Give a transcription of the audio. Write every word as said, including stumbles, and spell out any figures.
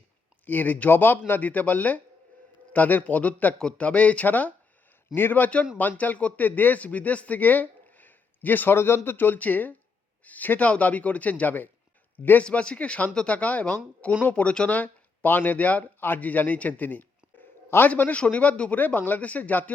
এর জবাব না দিতে পারলে তাদের পদত্যাগ করতে হবে। এছাড়া নির্বাচন বানচাল করতে দেশ বিদেশ থেকে যে ষড়যন্ত্র চলছে সেটাও দাবি করেছেন জাভেদ। দেশবাসীকে শান্ত থাকা এবং কোনো প্ররোচনায় পা না দেওয়ার আর্জি জানিয়েছেন তিনি। আজ মানে শনিবার দুপুরে বাংলাদেশের জাতীয়।